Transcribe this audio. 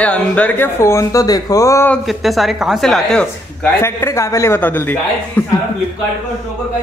अंदर के फोन तो देखो कितने सारे, कहाँ से लाते हो? फैक्ट्री कहाँ, पहले बताओ जल्दी। सारा फ्लिपकार्ट का स्टॉक।